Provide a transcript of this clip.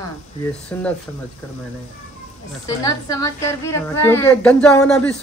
ये सुन्नत समझ कर मैंने सुन्नत समझ कर भी रखा है, क्योंकि गंजा होना भी।